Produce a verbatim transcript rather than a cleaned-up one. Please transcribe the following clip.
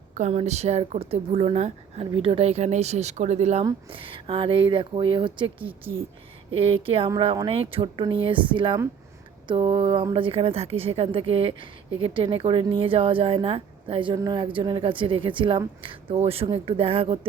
Comment share করতে ভুলো না। আর ভিডিওটা এখানেই শেষ করে দিলাম। আর এই দেখো, এ হচ্ছে কি কি, একে আমরা অনেক ছোট্ট নিয়ে এসেছিলাম। তো আমরা যেখানে থাকি সেখান থেকে একে ট্রেনে করে নিয়ে যাওয়া যায় না, তাই জন্য একজনের কাছে রেখেছিলাম। তো ওর সঙ্গে একটু দেখা করতে।